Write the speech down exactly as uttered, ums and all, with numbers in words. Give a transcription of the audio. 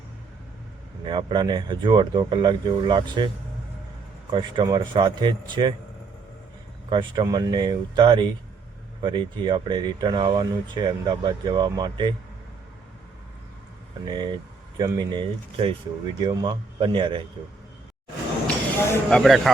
અને આપણાને હજુ અડધો કલાક જેવું લાગશે. કસ્ટમર સાથે જ છે. કસ્ટમરને ઉતારી ફરીથી આપણે રિટર્ન આવવાનું છે અમદાવાદ જવા માટે અને જમીને જઈશું. વિડીયોમાં બન્યા રહેજો. આપણે.